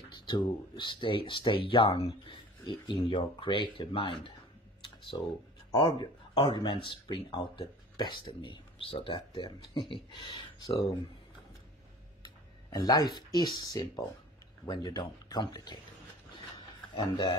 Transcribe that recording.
To stay young in your creative mind. So arguments bring out the best in me. So that and life is simple when you don't complicate it. And